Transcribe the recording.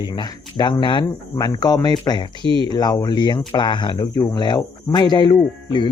นะ ดังนั้นมันก็ไม่แปลกที่เราเลี้ยงปลาหางนกยูงแล้วไม่ได้ลูกหรือ